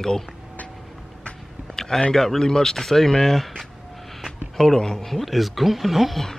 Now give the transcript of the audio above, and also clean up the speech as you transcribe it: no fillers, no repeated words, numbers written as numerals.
Go. I ain't got really much to say, man. Hold on. What is going on?